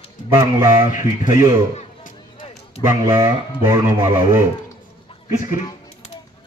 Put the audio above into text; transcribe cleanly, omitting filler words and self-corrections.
Bangla swithaio, Bangla bornomala o. Kisi kwrwi.